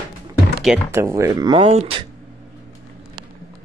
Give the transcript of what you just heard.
Get the remote.